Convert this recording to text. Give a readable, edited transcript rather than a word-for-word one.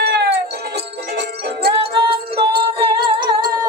বেদন।